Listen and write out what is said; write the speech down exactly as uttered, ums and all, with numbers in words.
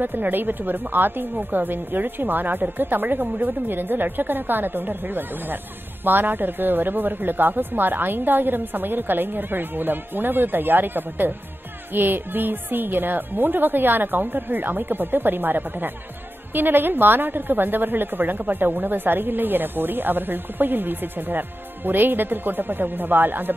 நடைபெற்று வரும் அதிமுகவின் எழுச்சி மாநாட்டிற்கு தமிழகம் முழுவதும் இருந்து லட்சக்கணக்கான தொண்டர்கள் வந்துள்ளனர். மாநாட்டிற்கு வருபவர்களுக்காக சுமார் ஐந்தாயிரம் சமையல் கலைஞர்கள் மூலம் உணவு தயாரிக்கப்பட்டு ஏ, பி, சி என மூன்று வகையான கவுண்டர்கள் அமைக்கப்பட்டு பரிமாறப்பட்டன. இந்நிலையில் மாநாட்டிற்கு வந்தவர்களுக்கு வழங்கப்பட்ட உணவு சரியில்லை என கூறி அவர்கள் குப்பையில் வீசிச் சென்றனர். ஒரே இடத்தில் கொட்டப்பட்ட உணவால் அந்த